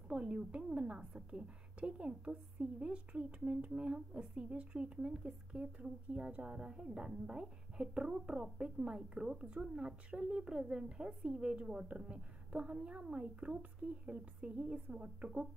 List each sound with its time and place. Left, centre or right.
0.1 s a woman's voice: right